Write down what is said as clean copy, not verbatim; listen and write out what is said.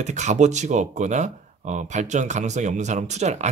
값어치가 없거나 발전 가능성이 없는 사람은 투자를 안